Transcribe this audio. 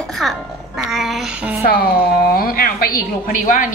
ของตา สองอ้าวไปอีกลูกพอดีว่า